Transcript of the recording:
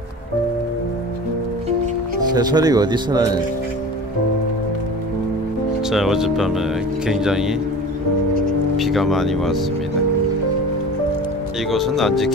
새소리가 어디서 나냐? 자, 어젯밤에 굉장히 비가 많이 왔습니다. 이곳은 안